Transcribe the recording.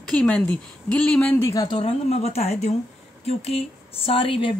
सूखी मेहंदी, गिल्ली मेहंदी का तो रंग मैं बता दूं, क्योंकि सारी।